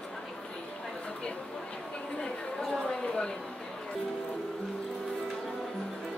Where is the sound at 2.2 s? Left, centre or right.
Centre.